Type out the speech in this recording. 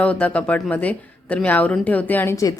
होता कपाटमध्ये, तर मी आवरून ठेवते आणि.